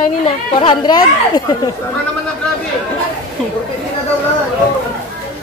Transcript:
Nina? 400? Mura naman na grabe. 450 na daw lahat.